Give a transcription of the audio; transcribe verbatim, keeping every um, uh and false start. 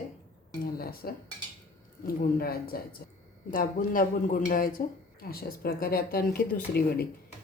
याला असं गुंडाळत जायचं, दाबून दाबून गुंडाळायचं. अशाच प्रकारे आता आणखी दुसरी वडी.